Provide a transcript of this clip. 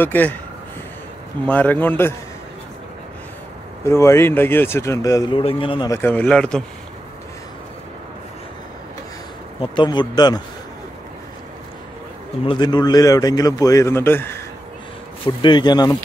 ഒക്കെ മരം കൊണ്ട് ഒരു വഴി ഉണ്ടാക്കി വെച്ചിട്ടുണ്ട്. അതിലൂടെ ഇങ്ങനെ നടക്കാം. എല്ലായിടത്തും മൊത്തം വുഡാണ്. നമ്മളിതിന്റെ ഉള്ളിൽ എവിടെയെങ്കിലും പോയിരുന്നിട്ട് ഫുഡ് കഴിക്കാനാണ്.